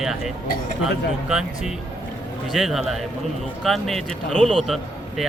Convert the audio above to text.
आहे. आज लोकांची विजय झाला आहे, म्हणून लोकांनी जे ठरवलं होतं ते.